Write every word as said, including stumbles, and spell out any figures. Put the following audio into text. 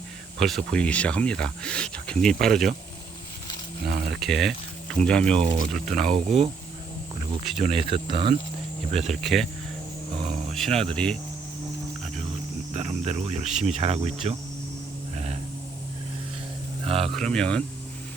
벌써 보이기 시작합니다. 자, 굉장히 빠르죠. 아, 이렇게 동자묘들도 나오고, 그리고 기존에 있었던 잎에서 이렇게 어, 신화들이 아주 나름대로 열심히 자라고 있죠. 예. 아, 그러면.